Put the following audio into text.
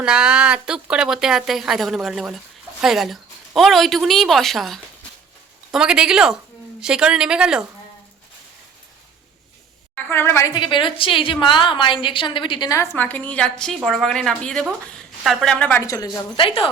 না, তুপ করে বতে হাতে আয় দেখো, নেমে গেল, নেমে গেল, হয়ে গেল। ওর ওইটুকুনি বসা। তোমাকে দেখলো, সেই কারণে নেমে গেল। এখন আমরা বাড়ি থেকে বেরোচ্ছি। এই যে মা, মা ইঞ্জেকশন দেবে টিটেনাস, মাকে নিয়ে যাচ্ছি, বড় বাগানে নামিয়ে দেবো, তারপরে আমরা বাড়ি চলে যাবো, তাই তো?